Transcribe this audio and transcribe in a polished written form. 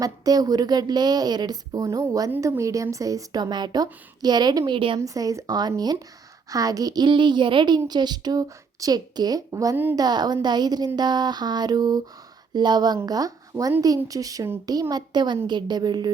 ಮತ್ತು ಹುರುಗಡ್ಲೆ 2 spoon, 1 medium size tomato, 2 medium size onion, ಹಾಗೆ ಇಲ್ಲಿ 2 ಇಂಚಷ್ಟು ಚಕ್ಕೆ, ಒಂದು 5ರಿಂದ 6 ಲವಂಗ, 1 ಇಂಚು ಶುಂಠಿ ಮತ್ತು 1 ಗೆಡ್ಡೆ ಬೆಳ್ಳುಳ್ಳಿ.